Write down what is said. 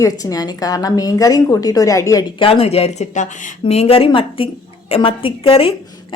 വെച്ച് ഞാൻ. കാരണം മീൻകറിയും കൂട്ടിയിട്ട് ഒരു അടി അടിക്കാമെന്ന് വിചാരിച്ചിട്ടാ. മീൻകറി മത്തിക്കറി.